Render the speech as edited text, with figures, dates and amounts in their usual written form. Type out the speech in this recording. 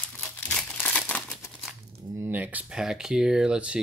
Next pack here. Let's see.